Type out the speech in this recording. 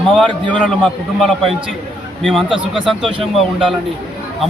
అమ్మవారి దీవెనలు మా కుటుంబాలపై ఉంచి మేమంతా సుఖ సంతోషంగా ఉండాలని.